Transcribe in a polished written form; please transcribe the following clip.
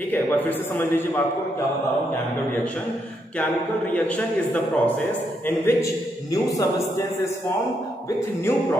ठीक है, एक बार फिर से समझ लीजिए बात को, मैं क्या बता रहा हूँ। Chemical reaction is the process in which new substance is formed with new